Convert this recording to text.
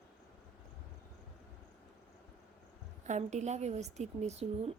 आमटीला व्यवस्थित मिसळून.